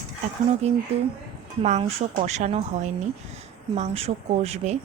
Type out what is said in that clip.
এখনও কিন্তু মাংস কষানো হয়নি, মাংস কষবে।